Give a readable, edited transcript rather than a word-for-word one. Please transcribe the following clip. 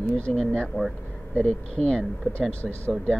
Using a network that it can potentially slow down.